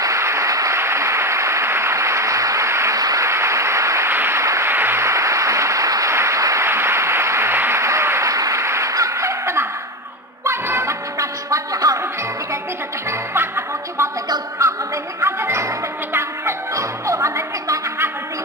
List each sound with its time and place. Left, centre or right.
0.0 s applause: right
0.7 s applause: right
3.0 s a sound: right
3.3 s applause: right
4.1 s applause: right
4.4 s a sound: right
4.6 s applause: right
6.1 s applause: right
6.7 s applause: right
8.3 s applause: right
10.4 s music: right
11.1 s music: right
13.3 s music: right
15.1 s music: right